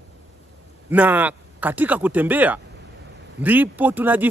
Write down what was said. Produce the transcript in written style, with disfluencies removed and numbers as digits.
Na katika kutembea ndipo.